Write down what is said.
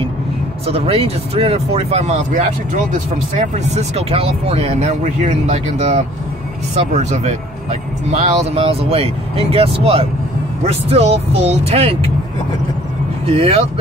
So the range is 345 miles. We actually drove this from San Francisco, California, and now we're here in the suburbs of it, like miles and miles away. And guess what? We're still full tank. Yep.